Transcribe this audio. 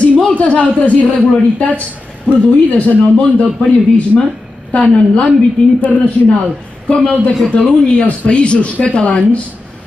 I moltes altres irregularitats produïdes en el món del periodisme, tant en l'àmbit internacional com el de Catalunya i els països catalans.